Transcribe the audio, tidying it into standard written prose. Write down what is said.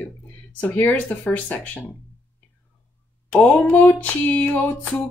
So here's the first section. Omochi o.